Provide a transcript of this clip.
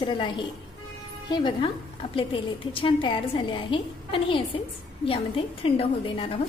आहे. हे बघा, आपले तेल इथे छान तयार झाले आहे. पण हे असेच यामध्ये थंड होऊ देणार आहोत.